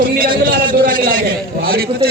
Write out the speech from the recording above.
9 అంగుళాల దూరాన్ని లాగాయి. వారి.